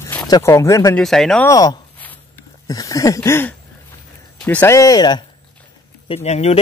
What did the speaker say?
เจ้าของเฮือนเพิ่นอยู่ไสน้อ อยู่ไสล่ะ เฮ็ดหยังอยู่เด้?